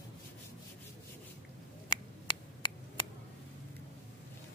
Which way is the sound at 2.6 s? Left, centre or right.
Centre.